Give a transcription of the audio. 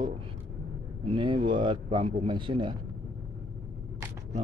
Ini buat pelampung bensin ya.